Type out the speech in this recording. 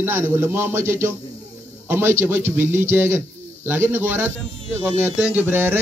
Nani kole mamoche cho, amoche chebo Jubilee ichegen. Lakini korat MCA kong'eten Kibrere.